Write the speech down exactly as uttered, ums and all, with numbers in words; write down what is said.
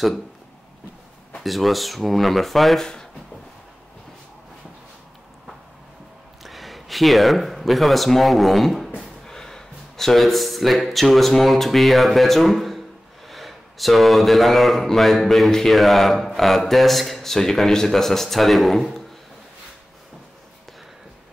So this was room number five. Here we have a small room. So it's like too small to be a bedroom. So the landlord might bring here a, a desk, so you can use it as a study room.